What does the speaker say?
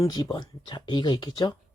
지번. 자, A가 있겠죠?